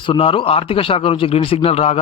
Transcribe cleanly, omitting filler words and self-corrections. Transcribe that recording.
ఆర్థిక శాఖ నుంచి గ్రీన్ సిగ్నల్ రాగా.